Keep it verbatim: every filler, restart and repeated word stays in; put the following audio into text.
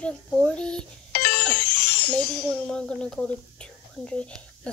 forty. Uh, maybe when we're gonna go to two hundred.